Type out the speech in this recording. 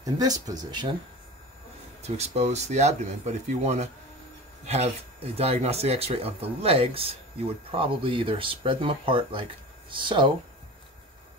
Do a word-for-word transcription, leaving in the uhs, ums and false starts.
In this position to expose the abdomen. But if you want to have a diagnostic x-ray of the legs, you would probably either spread them apart like so,